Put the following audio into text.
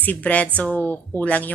Si bread, so kulang yung